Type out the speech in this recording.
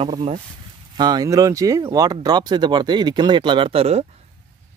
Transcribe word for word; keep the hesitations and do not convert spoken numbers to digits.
కనపడుతుందా? ఇందులోంచి water drops అయితే పడతాయి. ఇది కింద ఇట్లా పెడతారు.